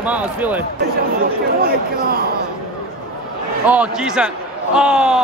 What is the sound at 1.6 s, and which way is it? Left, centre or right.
Speech, right.